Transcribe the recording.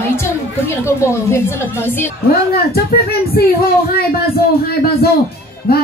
Nói chung cũng như là câu lạc bộ huyện Gia Lộc nói riêng. Vâng ạ, cho phép MC hô 2 3 rô 2 3 rô.